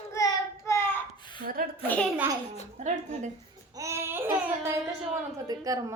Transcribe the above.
रड थोडे. नाही. रड थोडे. कसं काय, कसे म्हणत होते कर्म.